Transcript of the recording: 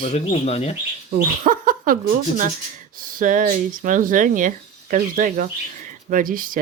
Może główna, nie? Wow, główna. 6, marzenie każdego. 20.